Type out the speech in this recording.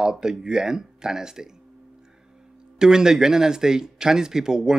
The Yuan Dynasty. During the Yuan Dynasty, Chinese people weren't